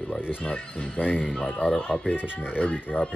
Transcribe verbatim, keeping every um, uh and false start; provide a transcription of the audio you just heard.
Like, it's not in vain. Like, I don't, I pay attention to everything. I pay